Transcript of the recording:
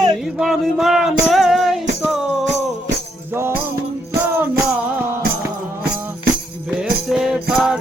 জীবন মানেই তো যন্ত্রণা, বেঁচে।